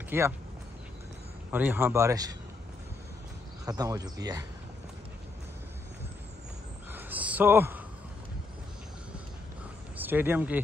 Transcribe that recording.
किया और यहाँ बारिश ख़त्म हो चुकी है। सो स्टेडियम की।